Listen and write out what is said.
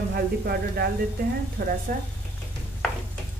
हम हल्दी पाउडर डाल देते हैं थोड़ा सा।